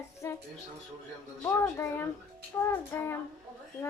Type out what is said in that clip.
Benim sana soracağım, danışacağım şeyler var Buradayım. da. Buradayım. Olur.